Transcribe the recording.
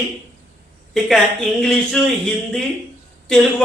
ఇక ఇంగ్లీషు, హిందీ, తెలుగు.